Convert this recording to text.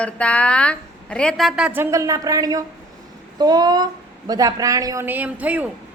ડરતા રહેતા હતા જંગલના પ્રાણીઓ. તો બધા પ્રાણીઓને એમ થયું.